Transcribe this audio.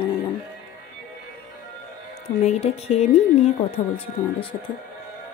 বানালাম। তো ম্যাগিটা খেয়ে নিই, নিয়ে কথা বলছি তোমাদের সাথে।